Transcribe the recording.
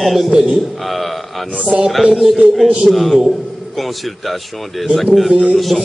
Xamante ni À notre ça grande permettait aux surprise, cheminots consultation des de trouver acteurs que nous sommes.